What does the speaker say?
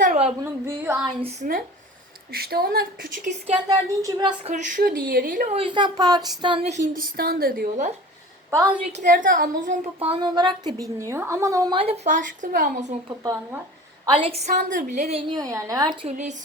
Var bunun büyüğü aynısını. İşte ona Küçük İskender deyince biraz karışıyor diğeriyle. O yüzden Pakistan ve Hindistan da diyorlar. Bazı ülkelerde Amazon papağanı olarak da biliniyor. Ama normalde farklı bir Amazon papağanı var. Alexander bile deniyor yani. Her türlü isim.